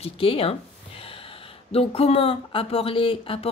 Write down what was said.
Expliquer, hein. Donc, comment apporter